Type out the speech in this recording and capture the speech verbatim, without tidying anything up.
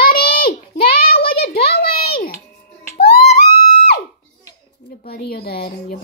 Buddy! Now what are you doing? Buddy! Your buddy, you're dead. Your